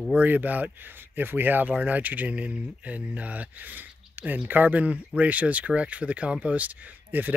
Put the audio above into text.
Worry about if we have our nitrogen and carbon ratios correct for the compost. If it